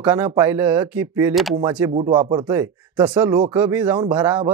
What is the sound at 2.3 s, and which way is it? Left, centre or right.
Speech, centre.